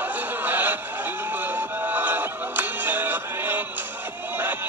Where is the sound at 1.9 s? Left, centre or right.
Right.